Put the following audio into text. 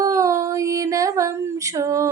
వంశో.